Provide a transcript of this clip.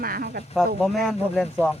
มาเฮาก็ ครับบ่แม่นผมเล่นสอง